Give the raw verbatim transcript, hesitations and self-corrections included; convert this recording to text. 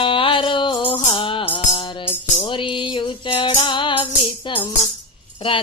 તારો હાર, ચોરિયું ચડાવી સમા.